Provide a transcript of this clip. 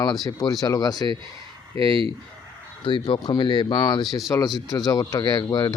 বাংলাদেশের পরিচালক আছে। এই দুই পক্ষ মিলে বাংলাদেশের চলচ্চিত্র জগৎটাকে একবারে।